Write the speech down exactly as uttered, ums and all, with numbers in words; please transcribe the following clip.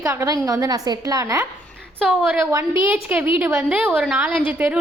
தான் இங்கே வந்து நான் செட்டில் ஆனேன். ஸோ ஒரு ஒன் பிஹெச்கே வீடு வந்து ஒரு நாலஞ்சு தெரு.